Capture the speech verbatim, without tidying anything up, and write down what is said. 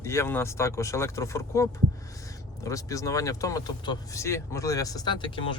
Є в нас також електрофоркоп, розпізнавання втоми, тобто всі можливі асистенти, які можуть.